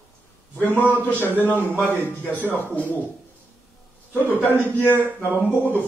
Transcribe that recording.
Vraiment, tochange nanu marque ya éducation ya Congo. So totali bien na bamboka.